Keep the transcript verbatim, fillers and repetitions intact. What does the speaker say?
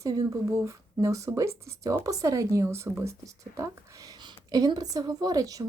Він би був не особистістю, а посередньою особистістю, так? І він про це говорить, що